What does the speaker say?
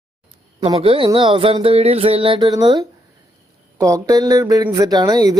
നമുക്ക് ഇന്ന് അവസാനത്തെ വീഡിയോയിൽ സെയിലിനായിട്ട് വരുന്നത് കോക്ടെയിലിന്റെ ഒരു ബ്രീഡിംഗ് സെറ്റാണ്. ഇത്.